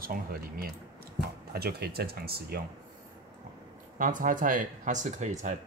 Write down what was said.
充盒里面，它就可以正常使用。那它是可以在。